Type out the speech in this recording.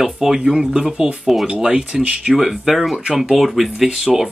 For young Liverpool forward Layton Stewart, very much on board with this sort of